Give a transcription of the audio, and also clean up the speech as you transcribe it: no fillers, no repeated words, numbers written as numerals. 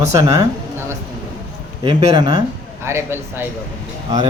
నమస్తే అన్న. నమస్తే. ఏం పేరన్నా? ఆరేపల్లి సాయిబాబు. ఆరే.